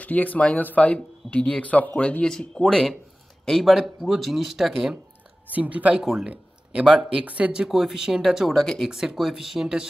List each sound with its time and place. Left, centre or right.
0.0 s speech: left
2.2 s speech: centre
5.5 s speech: right
6.2 s a sound: right
6.9 s speech: centre
7.2 s speech: right
7.6 s speech: centre
8.5 s speech: centre